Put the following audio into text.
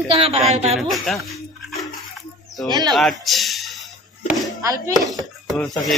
कहाँ बाहर बाबू? तो आज तो सभी।